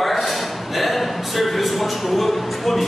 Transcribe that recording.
Né, o serviço continua disponível.